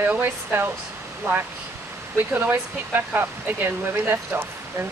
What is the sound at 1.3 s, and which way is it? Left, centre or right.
A woman's voice, right.